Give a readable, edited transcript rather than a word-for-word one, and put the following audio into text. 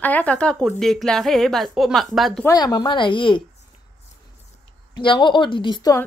Ayaka kaka kodéclarer badroit ya mama na ye. Yango oyo Didi Stone.